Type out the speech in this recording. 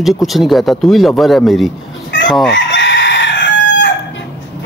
तुझे कुछ नहीं कहता, तू ही लवर है मेरी। हाँ।